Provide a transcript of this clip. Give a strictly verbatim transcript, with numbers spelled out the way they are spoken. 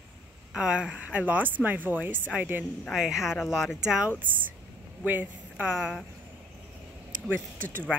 Uh, I lost my voice. I didn't, I had a lot of doubts with, uh, with the direction.